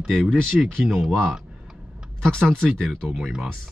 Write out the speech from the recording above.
て嬉しい機能はたくさんついてると思います。